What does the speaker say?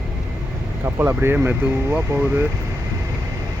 கப்பல் அப்படியே மெதுவாக போகுது.